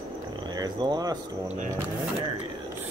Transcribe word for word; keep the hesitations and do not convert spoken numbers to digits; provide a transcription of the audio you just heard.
And there's the last one there. There he is.